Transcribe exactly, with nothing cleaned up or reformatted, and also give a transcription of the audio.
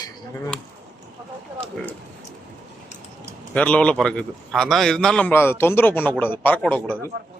வேற லெவலில் பறக்குது. அதான் இருந்தாலும் நம்ம அதை தொந்தரவு பண்ணக்கூடாது, பறக்க விடக்கூடாது.